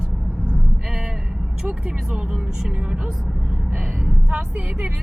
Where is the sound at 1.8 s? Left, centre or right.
Right.